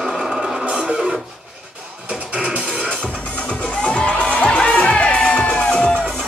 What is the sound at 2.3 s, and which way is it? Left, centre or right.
Music, right.